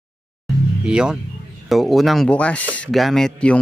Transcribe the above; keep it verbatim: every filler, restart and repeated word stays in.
Iyon. So unang bukas gamit yung